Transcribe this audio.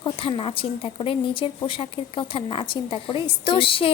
কথা না চিন্তা করে, নিজের পোশাকের কথা না চিন্তা করে তো সে।